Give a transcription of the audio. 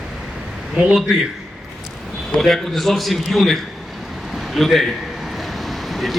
Молодих, подекуди зовсім юних людей, які